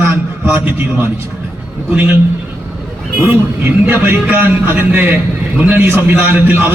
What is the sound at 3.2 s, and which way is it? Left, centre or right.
A man's voice, right.